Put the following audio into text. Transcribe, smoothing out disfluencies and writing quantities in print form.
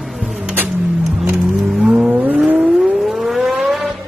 (no speech)